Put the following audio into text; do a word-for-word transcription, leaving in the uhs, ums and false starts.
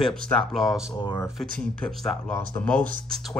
Pip stop loss or fifteen pip stop loss, the most twenty.